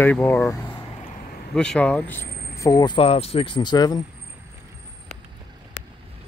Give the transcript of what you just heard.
Ka-Bar bush hogs, 4, 5, 6, and 7.